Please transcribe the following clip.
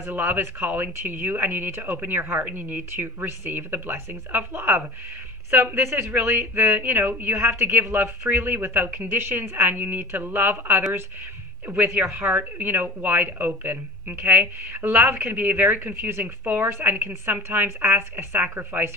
Love is calling to you, and you need to open your heart and you need to receive the blessings of love. So this is really the, you know, you have to give love freely without conditions, and you need to love others with your heart, wide open, okay? Love can be a very confusing force and can sometimes ask a sacrifice.